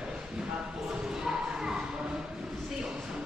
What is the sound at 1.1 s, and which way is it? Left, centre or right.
Basketball bounce, centre.